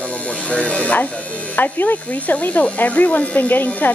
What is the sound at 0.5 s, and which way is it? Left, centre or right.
Speech, left.